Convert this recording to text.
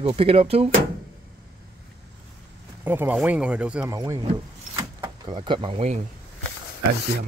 Go pick it up too. I'm gonna put my wing on here though. See how my wing look. Cause I cut my wing. I can see how